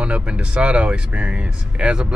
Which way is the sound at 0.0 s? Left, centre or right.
Right.